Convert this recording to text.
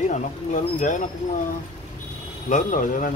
Là nó cũng lớn, rễ nó cũng lớn rồi, cho nên.